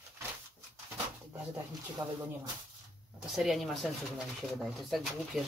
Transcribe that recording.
W tych gazetach nic ciekawego nie ma. A ta seria nie ma sensu chyba mi się wydaje. To jest tak głupie,